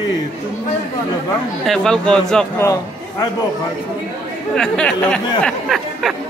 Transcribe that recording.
Tum lovang. E Falkawn zawk maw? Ai bawk ah chuan lo mai a.